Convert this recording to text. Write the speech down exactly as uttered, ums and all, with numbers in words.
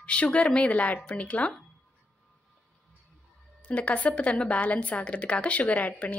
சுகருமே இதில் ஆட் பண்ணிக்கலாம். அந்த கசப்பு தன்மை பேலன்ஸ் ஆகிறதுக்காக சுகர் ஆட் பண்ணி.